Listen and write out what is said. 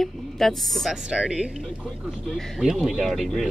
That's the best Darty. The only Darty, really.